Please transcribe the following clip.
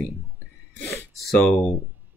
So.